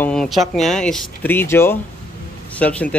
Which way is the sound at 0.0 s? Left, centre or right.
Centre.